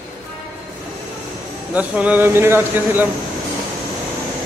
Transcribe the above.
10-15 minute আটকে ছিলাম।